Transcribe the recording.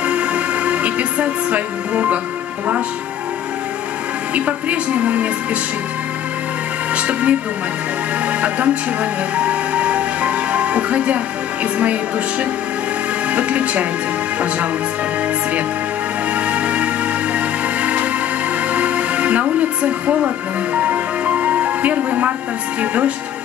И писать в своих блогах блажь, и по-прежнему мне спешить, чтоб не думать о том, чего нет. Уходя из моей души, выключайте, пожалуйста, свет. На улице холодно, первый мартовский дождь.